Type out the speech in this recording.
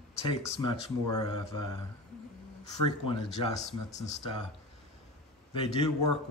Takes much more of frequent adjustments and stuff. They do work